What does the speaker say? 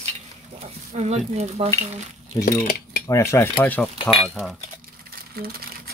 I'm looking at both of them. Did you? Oh yeah, that's right. I probably show off the cog, huh? Yeah.